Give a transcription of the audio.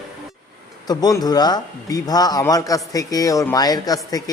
তো বন্ধুরা, বিভা আমার কাছ থেকে, ওর মায়ের কাছ থেকে।